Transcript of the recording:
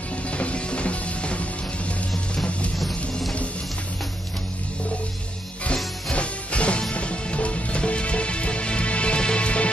(no speech)